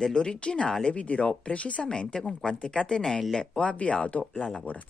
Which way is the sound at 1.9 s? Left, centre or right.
Left.